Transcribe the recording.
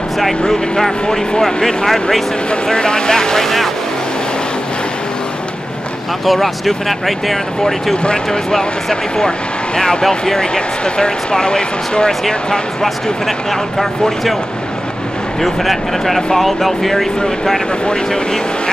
Side groove in car 44. Good hard racing from third on back right now. Uncle Russ Dufinet right there in the 42. Parento as well in the 74. Now Belfieri gets the third spot away from Storis. Here comes Russ Dufinet now in car 42. Dufinet going to try to follow Belfieri through in car number 42, and he's